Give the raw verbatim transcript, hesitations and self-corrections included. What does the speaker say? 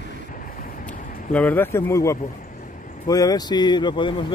La verdad es que es muy guapo. Voy a ver si lo podemos ver.